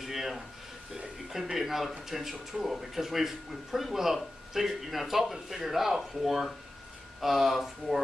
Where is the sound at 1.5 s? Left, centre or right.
Centre.